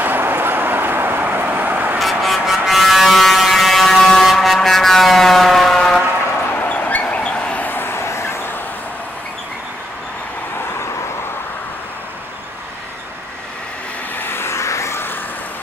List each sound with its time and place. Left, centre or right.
0.0 s vehicle: right
2.0 s vehicle: centre
2.6 s buzzer: centre
4.3 s vehicle: centre
6.6 s a sound: left
7.6 s vehicle: left
14.1 s vehicle: left